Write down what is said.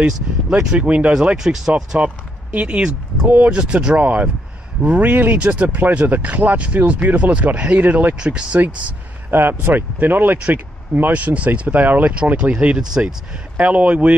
Electric windows, electric soft top. It is gorgeous to drive. Really just a pleasure. The clutch feels beautiful. It's got heated electric seats. Sorry, they're not electric motion seats, but they are electronically heated seats. Alloy wheels.